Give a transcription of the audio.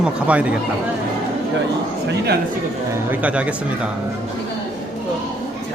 한번 가봐야 되겠다. 야, 이 사진이 하나 찍어줘. 네, 여기까지 하겠습니다.